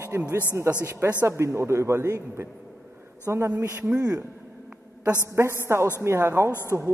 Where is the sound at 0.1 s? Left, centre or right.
Right.